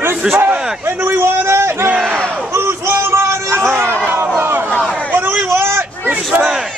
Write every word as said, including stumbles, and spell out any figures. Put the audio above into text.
Respect. When do we want it? Now. Whose Walmart is it? What do we want? Respect.